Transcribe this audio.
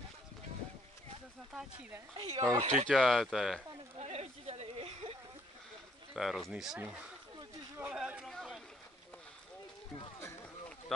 Zase natáčí, ne? Jo. No určitě, to je hrozný s ním.